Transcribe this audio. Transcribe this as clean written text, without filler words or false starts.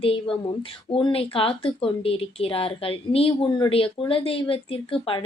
தெய்வமும் உன்னை காத்து கொண்டிருக்கிறார்கள். நீ உன்னுடைய குலதெய்வத்திற்கு.